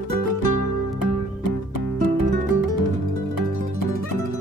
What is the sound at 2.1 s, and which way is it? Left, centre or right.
Music, left.